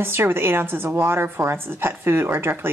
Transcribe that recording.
Administer with 8 ounces of water, 4 ounces of pet food, or directly